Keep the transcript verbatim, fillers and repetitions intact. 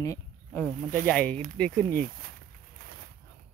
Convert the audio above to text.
นี้ เออ มันจะใหญ่ได้ขึ้นอีก